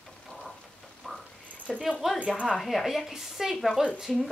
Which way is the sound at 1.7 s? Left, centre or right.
Centre.